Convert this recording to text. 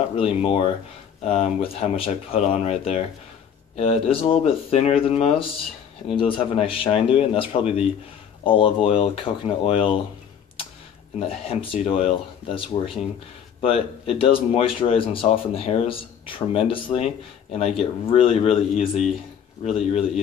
Really more with how much I put on right there. It is a little bit thinner than most, and it does have a nice shine to it, and that's probably the olive oil, coconut oil, and that hempseed oil that's working. But it does moisturize and soften the hairs tremendously, and I get really, really easy, really, really